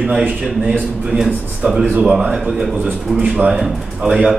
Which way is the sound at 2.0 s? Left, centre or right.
Centre.